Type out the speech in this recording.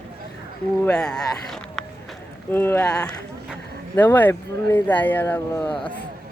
우와, 우와, 너무 예쁩니다, 여러분.